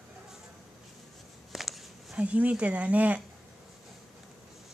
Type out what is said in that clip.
初めてだね。